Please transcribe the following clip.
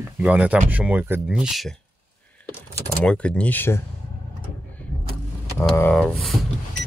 Главное, там еще мойка днища. А мойка днища в